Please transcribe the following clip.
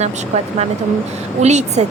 Na przykład mamy tą ulicę.